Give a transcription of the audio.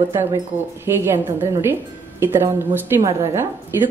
ಗೊತ್ತಾಗಬೇಕು ಹೇಗೆ ಅಂತಂದರೆ ನೋಡಿ, ಈ ಥರ ಒಂದು ಮುಷ್ಟಿ ಮಾಡಿದಾಗ ಇದು.